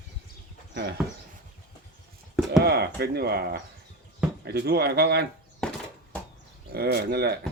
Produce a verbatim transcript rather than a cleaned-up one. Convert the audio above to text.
เออ เออเป็นนี่หว่า ไอ้ทั่วๆให้เข้ากัน เออ นั่นแหละ